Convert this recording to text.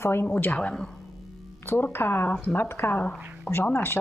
Swoim udziałem. Córka, matka, żona, siostra.